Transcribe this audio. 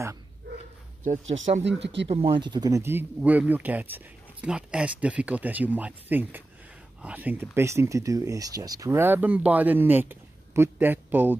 That's just something to keep in mind if you're going to deworm your cats. It's not as difficult as you might think. I think the best thing to do is just grab them by the neck, put that pole.